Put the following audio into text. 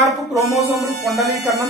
మార్పు క్రోమోజోములు కుండలీకరణం.